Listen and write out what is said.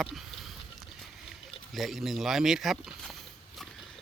เหลืออีก100 เมตรครับ